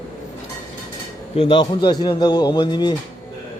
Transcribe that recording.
나 혼자 지낸다고 어머님이.